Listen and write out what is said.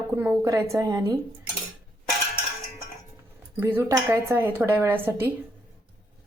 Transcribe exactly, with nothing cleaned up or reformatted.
टाकून मऊ करायचं आहे आणि भिजू टाकायचं आहे थोड्या वेळासाठी.